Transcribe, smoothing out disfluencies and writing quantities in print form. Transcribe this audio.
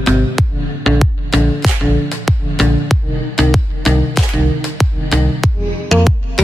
(no speech)